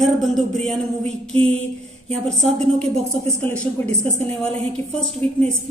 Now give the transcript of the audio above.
घर बंधु बिरयानी मूवी के यहाँ पर 7 दिनों के box office collection को डिस्कस करने वाले हैं कि फर्स्ट वीक में इस